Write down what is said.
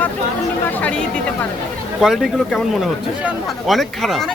পূর্ণিমা শাড়ি দিতে পারবে। কোয়ালিটিগুলো কেমন মনে হচ্ছে? ভীষণ ভালো। অনেক খারাপ।